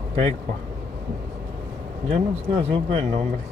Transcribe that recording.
Pecua. Yo no supe el nombre.